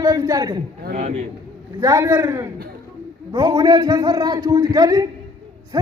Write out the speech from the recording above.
በፊት ያድርገን። እግዚአብሔር በእውነት የሰራችሁት ገድል።